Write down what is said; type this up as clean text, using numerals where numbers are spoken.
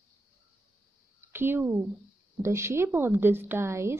Cube. The shape of this dice.